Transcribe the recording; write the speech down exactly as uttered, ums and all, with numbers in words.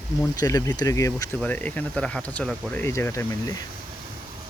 মন চাইলে ভিতরে গিয়ে বসতে পারে। এখানে তারা হাঁটাচলা করে এই জায়গাটা মেনলি।